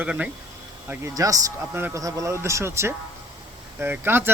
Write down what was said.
দরকার নাই আর কি। জাস্ট আপনাদের কথা বলার উদ্দেশ্য হচ্ছে কাজ।